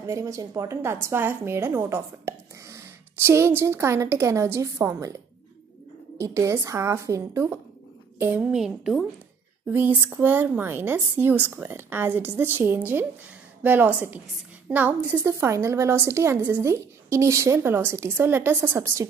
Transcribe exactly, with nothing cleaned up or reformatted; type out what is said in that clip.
Very much important, that's why I have made a note of it. Change in kinetic energy formula. It is half into m into v square minus u square, as it is the change in velocities. Now this is the final velocity and this is the initial velocity. So let us substitute.